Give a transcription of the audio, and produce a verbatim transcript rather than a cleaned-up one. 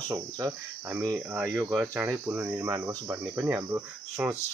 हुन्छ। हामी यो घर चाँडै पुनर्निर्माण होस् भन्ने पनि हाम्रो सोच।